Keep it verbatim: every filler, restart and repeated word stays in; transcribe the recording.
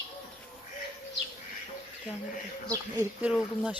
Bir tane de. Bakın erikler olgunlaşmış.